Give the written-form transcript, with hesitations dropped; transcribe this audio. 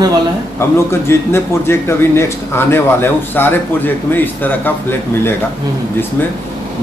वाला है। हम लोग का जितने प्रोजेक्ट अभी नेक्स्ट आने वाले हैं उस सारे प्रोजेक्ट में इस तरह का फ्लैट मिलेगा, जिसमें।